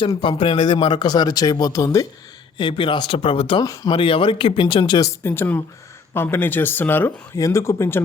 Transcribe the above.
పంపిణీ అనేది మరొకసారి చేయబోతోంది ఏపీ రాష్ట్ర ప్రభుత్వం. మరి ఎవరికి పింఛన్ పంపిణీ చేస్తున్నారు, ఎందుకు పింఛన్?